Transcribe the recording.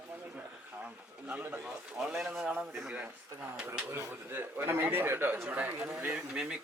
ഓൺലൈനൊന്നും കാണാൻ പറ്റുന്നില്ല. കേട്ടോ, നമ്മുടെ.